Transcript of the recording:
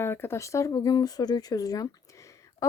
Arkadaşlar, bugün bu soruyu çözeceğim.